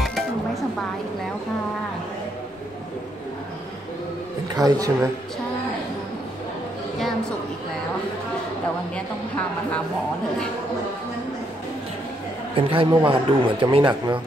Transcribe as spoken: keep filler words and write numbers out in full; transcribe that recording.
ไม่สบายอีกแล้วค่ะ เป็นไข้ใช่ไหม ใช่ แก้มสุกอีกแล้ว แต่วันนี้ต้องพามาหาหมอเลย เป็นไข้เมื่อวานดูเหมือนจะไม่หนักเนาะ